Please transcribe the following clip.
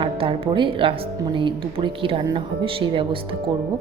আর তারপরে মানে দুপুরে কী রান্না হবে সেই ব্যবস্থা করব।